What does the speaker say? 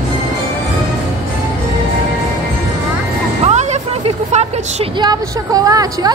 Olha, Francisco, fábrica de ovos de chocolate.